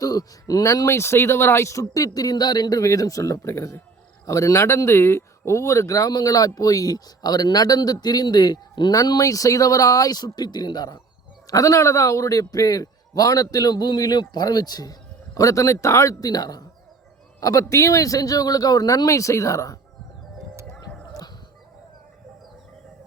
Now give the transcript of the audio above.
நன்மை செய்தவராய் சுற்றி திரிந்தார் என்று வேதம் சொல்லப்படுகிறது. அவர் நடந்து ஒவ்வொரு கிராமங்களாய் போய் அவர் நடந்து திரிந்து நன்மை செய்தவராய் சுற்றி திரிந்தாராம். அதனால தான் அவருடைய பேர் வானத்திலும் பூமியிலும் பரவுச்சு. அவரை தன்னை தாழ்த்தினாராம். அப்ப தீமை செஞ்சவங்களுக்கு அவர் நன்மை செய்தாராம்.